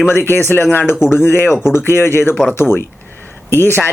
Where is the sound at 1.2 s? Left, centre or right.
Left.